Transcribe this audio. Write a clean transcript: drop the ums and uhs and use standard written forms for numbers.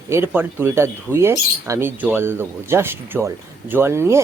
এরপরে তুলিটা ধুয়ে আমি জল দেবো, জাস্ট জল নিয়ে।